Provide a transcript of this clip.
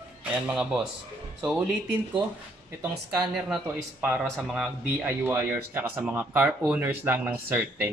Ayan mga boss. So ulitin ko, itong scanner na to is para sa mga DIYers tsaka sa mga car owners lang ng certain.